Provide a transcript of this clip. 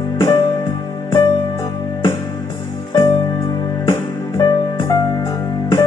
(no speech)